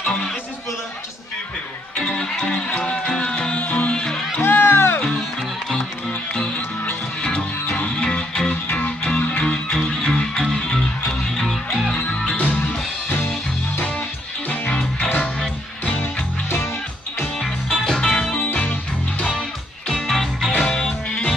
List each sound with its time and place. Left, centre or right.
0.0 s music: left
2.0 s music: centre
4.4 s music: left
6.0 s music: centre
8.6 s music: left
9.4 s music: centre
11.9 s music: left
15.0 s music: left
17.7 s music: centre
18.3 s music: left
19.9 s music: centre